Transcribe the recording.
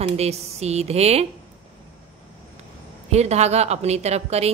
फंदे सीधे, फिर धागा अपनी तरफ करेंगे।